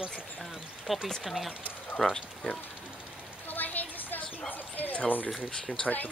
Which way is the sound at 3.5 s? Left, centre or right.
Left.